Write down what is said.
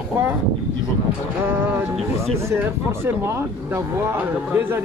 Pas nécessaire forcément d'avoir des.